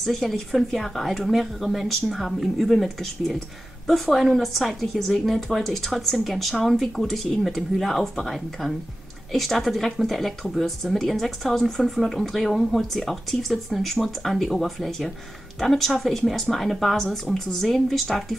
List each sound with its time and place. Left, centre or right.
0.0 s speech: centre